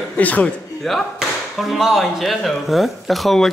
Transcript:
Is goed. Ja? Gewoon een normaal handje, hè, zo. Huh? Ja, gewoon.